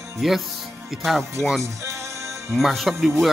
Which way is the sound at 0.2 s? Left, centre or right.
Centre.